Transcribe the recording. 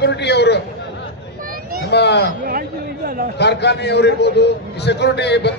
Security ಅವರು, ನಮ್ಮ ಕಾರ್ಖಾನೆಯವರು ಇರ್ಬೋದು, ಸೆಕ್ಯೂರಿಟಿ.